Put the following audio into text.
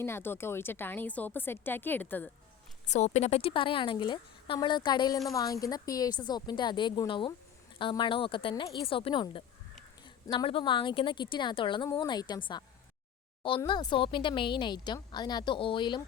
ഇതിനകത്തുമൊക്കെ ഒഴിച്ചിട്ടാണ് ഈ സോപ്പ് സെറ്റാക്കി എടുത്തത്. സോപ്പിനെ പറ്റി പറയുകയാണെങ്കിൽ നമ്മൾ കടയിൽ നിന്ന് വാങ്ങിക്കുന്ന പിയേഴ്സ് സോപ്പിന്റെ അതേ ഗുണവും മണവും ഒക്കെ തന്നെ ഈ സോപ്പിനുണ്ട്. നമ്മളിപ്പോൾ വാങ്ങിക്കുന്ന കിറ്റിനകത്തുള്ളത് 3 ഐറ്റംസാണ്. ഒന്ന് സോപ്പിന്റെ മെയിൻ ഐറ്റം, അതിനകത്ത് ഓയിലും